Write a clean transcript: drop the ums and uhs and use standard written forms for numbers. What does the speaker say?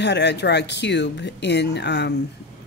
How to draw a cube in